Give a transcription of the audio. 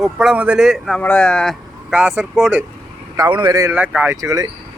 ഉപ്പള മുതൽ നമ്മളെ കാസർഗോഡ് ടൗൺ വരെയുള്ള കാഴ്ചകൾ.